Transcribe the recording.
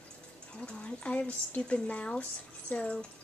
Hold on, I have a stupid mouse, so.